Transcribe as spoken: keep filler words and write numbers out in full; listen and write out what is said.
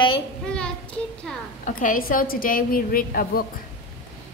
Hello, teacher. Okay, so today we read a book.